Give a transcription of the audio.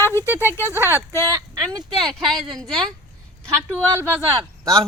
ভিতরে থেকে যা তে আমি তে খাই যান যে খাটুয়াল বাজার। তার।